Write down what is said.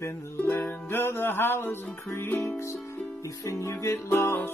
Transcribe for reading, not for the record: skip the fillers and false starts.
In the land of the hollows and creeks, if you get lost.